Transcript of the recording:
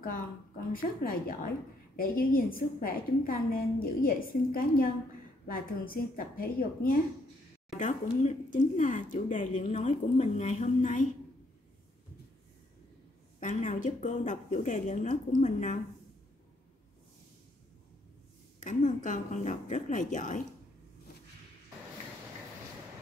Con rất là giỏi. Để giữ gìn sức khỏe, chúng ta nên giữ vệ sinh cá nhân và thường xuyên tập thể dục nhé. Đó cũng chính là chủ đề luyện nói của mình ngày hôm nay. Bạn nào giúp cô đọc chủ đề luyện nói của mình nào? Cảm ơn con, con đọc rất là giỏi.